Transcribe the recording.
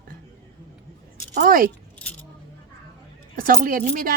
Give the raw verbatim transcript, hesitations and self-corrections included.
โอ้ย สองเหรียญนี่ไม่ได้